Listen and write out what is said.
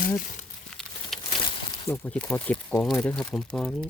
เราก็จะขอเก็บกองไว้ด้วยครับผมเพราะมัน